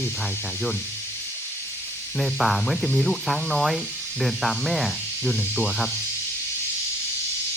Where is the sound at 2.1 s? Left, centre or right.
Centre.